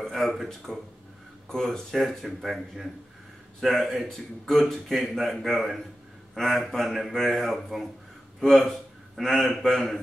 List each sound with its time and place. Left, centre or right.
0.0 s a man's voice: centre